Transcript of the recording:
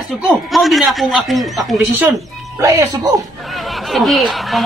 Ko. Mao gini akong desisyon. Layas ko. Sige.